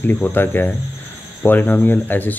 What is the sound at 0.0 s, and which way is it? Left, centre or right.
Speech, left.